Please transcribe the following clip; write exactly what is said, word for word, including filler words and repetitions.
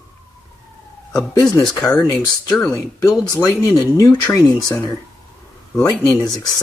A business car named Sterling builds Lightning a new training center. Lightning is excited.